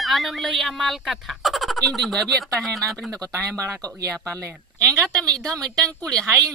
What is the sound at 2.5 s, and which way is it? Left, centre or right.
Speech, centre.